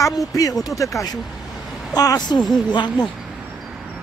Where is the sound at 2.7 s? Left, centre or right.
Left.